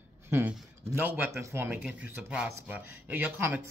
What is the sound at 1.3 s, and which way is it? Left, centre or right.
Speech, right.